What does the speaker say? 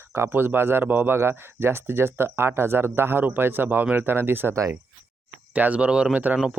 कापूस बाजार भाव बघा, जास्तीत जास्त 8010 रुपयाचा भाव मिळताना दिसत आहे. त्याचबरोबर मित्रांनो.